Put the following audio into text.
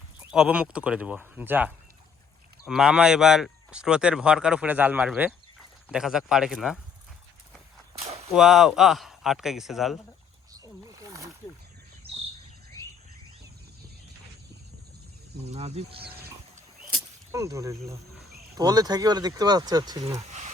অবমুক্ত করে দেব। যা মামা এবার স্রোতের ভরকার উপরে জাল মারবে, দেখা যাক পারে কিনা। ওয়াও, আহ আটকা গেছে জাল। আলহামদুলিল্লাহ, তলে থাকি ওরা দেখতে পাচ্ছি না।